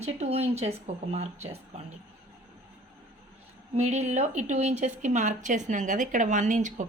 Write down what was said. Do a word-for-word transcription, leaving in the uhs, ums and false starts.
Two ఇంచెస్కి ఒక mark చేసుకోండి. మిడిల్లో ఈ టూ ఇంచెస్కి మార్క్ చేసినాం కదా, ఇక్కడ వన్ ఇంచ్కి.